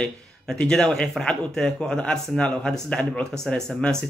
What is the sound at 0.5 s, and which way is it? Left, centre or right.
Speech, centre.